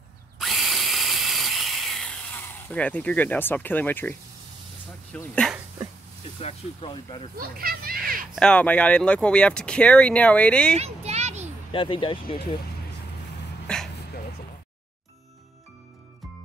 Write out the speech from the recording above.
Okay, I think you're good now. Stop killing my tree. It's not killing it. It's actually probably better for it. Oh my god, and look what we have to carry now, 80. And Daddy. Yeah, I think Daddy should do it too. Yeah, that's a lot.